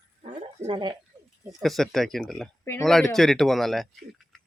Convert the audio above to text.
അവിടെ ഇന്നലെ ഒക്കെ സെറ്റാക്കിയിട്ടുണ്ടല്ലേ? നമ്മൾ അടിച്ചൊരിട്ട് പോന്നല്ലേ?